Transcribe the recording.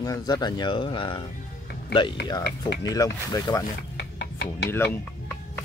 Rất là nhớ là đậy phủ ni lông đây các bạn nhé, phủ ni lông.